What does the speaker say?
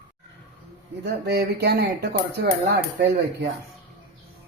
ഇത് വേവിക്കാനായിട്ട് കുറച്ച് വെള്ളം അടുപ്പയിൽ വയ്ക്കുക.